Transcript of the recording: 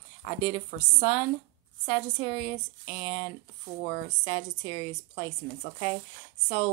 I did it for Sun Sagittarius and for Sagittarius placements, okay? So